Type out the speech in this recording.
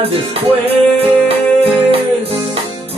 Después.